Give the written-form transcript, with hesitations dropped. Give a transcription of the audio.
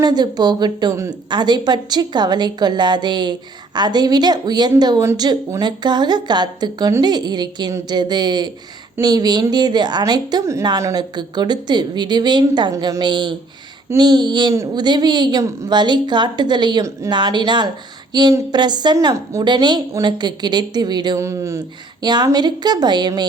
போனது போகட்டும், அதை பற்றி கவலை கொள்ளாதே. அதைவிட உயர்ந்த ஒன்று உனக்காக காத்து கொண்டு இருக்கின்றது. நீ வேண்டியது அனைத்தும் நான் உனக்கு கொடுத்து விடுவேன் தங்கமே. நீ என் உதவியையும் வழிகாட்டுதலையும் நாடினால் என் பிரசன்னம் உடனே உனக்கு கிடைத்துவிடும். யாமிருக்க பயமே.